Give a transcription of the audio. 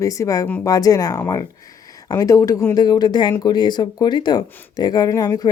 বেশি বাজে না আমার। আমি তো ঘুম থেকে উঠে ধ্যান করি, এসব করি, তো এই কারণে আমি খুব।